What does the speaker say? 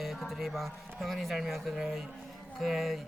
그들이 평안히 살며 그의.